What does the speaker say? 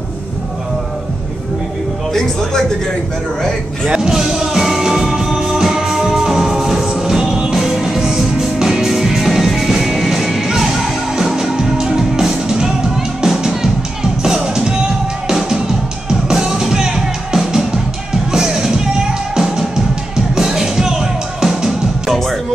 Things look like they're getting better, right? Yeah. Work.